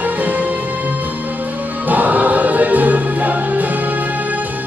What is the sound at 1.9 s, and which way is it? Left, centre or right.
Music, right.